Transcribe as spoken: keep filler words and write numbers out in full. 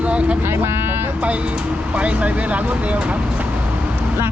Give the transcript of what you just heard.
ใครมา ผมไปไปในเวลารวดเร็วครับ